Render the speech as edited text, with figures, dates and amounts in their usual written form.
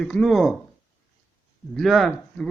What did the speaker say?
Вікно для.